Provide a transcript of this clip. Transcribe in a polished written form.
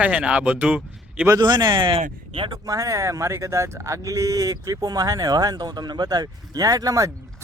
છે ને આ બધું, એ બધું હે ને અહીંયા ટૂંકમાં હે ને મારી કદાચ આગલી ક્લિપોમાં હે ને હે ને તો હું તમને બતાવી. અહીંયા એટલામાં.